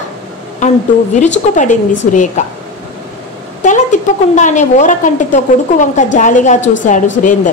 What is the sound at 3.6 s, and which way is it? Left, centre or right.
A woman's voice, left.